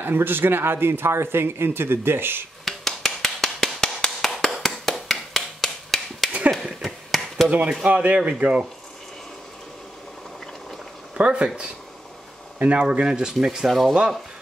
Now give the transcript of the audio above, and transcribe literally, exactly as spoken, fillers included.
And we're just gonna add the entire thing into the dish. Doesn't wanna, oh, there we go. Perfect. And now we're gonna just mix that all up.